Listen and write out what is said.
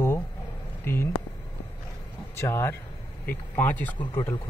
2 3 4 1 5 screw total.